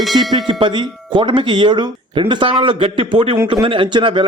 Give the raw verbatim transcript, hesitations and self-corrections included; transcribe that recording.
వైసీపీకి పది, కూటమికి ఏడు, రెండు స్థానాల్లో గట్టి పోటీ ఉంటుందని అంచనా.